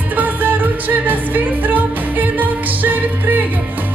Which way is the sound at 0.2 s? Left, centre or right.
Right.